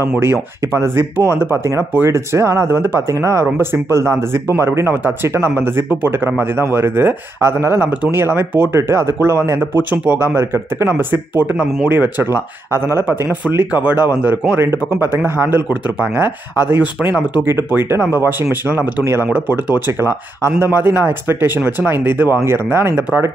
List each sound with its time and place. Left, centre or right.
0.2 s speech: right